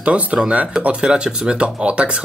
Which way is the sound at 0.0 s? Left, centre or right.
Right.